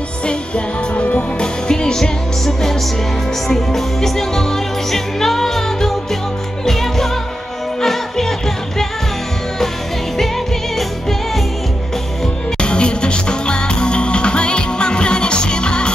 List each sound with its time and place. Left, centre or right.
0.9 s music: left
1.4 s music: centre
12.5 s music: centre